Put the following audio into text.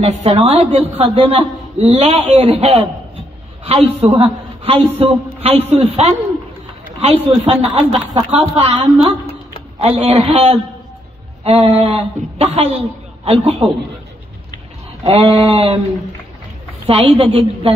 السنوات القادمة لا إرهاب، حيث الفن أصبح ثقافة عامة، الإرهاب دخل الجحوم. سعيدة جدا.